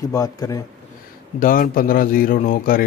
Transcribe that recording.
की बात करें, धान 1509 का।